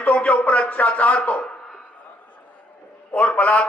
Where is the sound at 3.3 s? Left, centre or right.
Left.